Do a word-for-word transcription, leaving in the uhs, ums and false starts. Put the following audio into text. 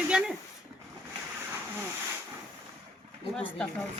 ગયા ને? હા, મસ્ત ઘઉં.